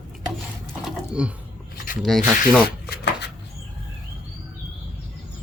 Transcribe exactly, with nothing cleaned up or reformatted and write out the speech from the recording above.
ใหญ่ครับพี่น้อง